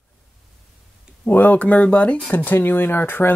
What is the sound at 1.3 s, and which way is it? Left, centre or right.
Speech, left.